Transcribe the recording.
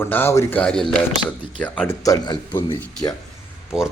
അതുകൊണ്ട് ആ ഒരു കാര്യം എല്ലാവരും ശ്രദ്ധിക്കുക. അടുത്ത അല്പം ഇരിക്കുക. പുറത്ത്.